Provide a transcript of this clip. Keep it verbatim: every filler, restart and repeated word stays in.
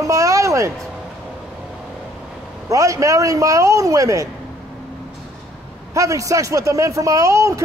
My island. Right? Marrying my own women. Having sex with the men from my own